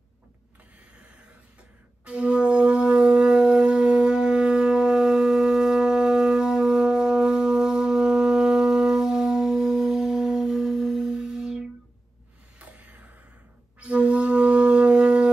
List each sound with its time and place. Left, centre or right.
2.0 s shofar: right
12.5 s a sound: right
13.7 s wind instrument: right